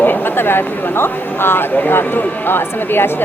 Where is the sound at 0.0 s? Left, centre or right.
Left.